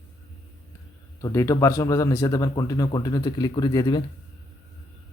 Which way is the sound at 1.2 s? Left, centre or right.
Centre.